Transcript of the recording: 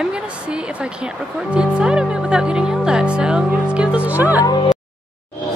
I'm gonna see if I can't record the inside of it without getting yelled at, so let's give this a shot.